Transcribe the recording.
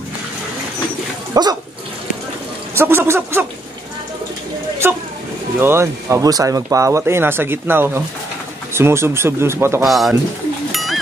Pasok! Pasok, pasok, pasok, pasok! Pasok! Yun. Abos ay magpaawat eh, nasa gitna oh. Sumusubsob dun sa patukaan.